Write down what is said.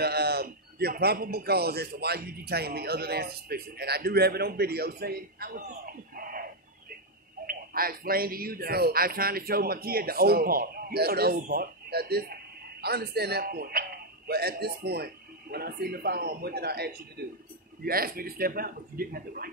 To give probable cause as to why you detained me other than suspicion. And I do have it on video saying I was suspicious. I explained to you that I was trying to show my kid the old part. You know the old part. At this, I understand that point. But at this point, when I seen the firearm, what did I ask you to do? You asked me to step out, but you didn't have the right.